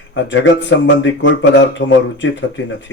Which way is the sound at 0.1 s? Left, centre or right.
Left.